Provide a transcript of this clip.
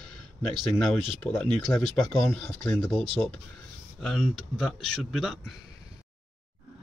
Next thing now is just put that new clevis back on. I've cleaned the bolts up, and that should be that.